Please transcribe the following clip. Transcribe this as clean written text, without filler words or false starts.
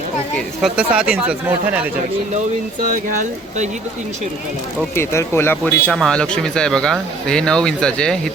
Okay, फक्त 7 इंचच, मोठं नाही त्याच्यापेक्षा. आणि 9 इंच घ्याल तर ही 300 रुपयाला. ओके, तर कोल्हापुरीच्या महालक्ष्मीचं आहे बघा. हे 9 इंचाचे आहे. ही.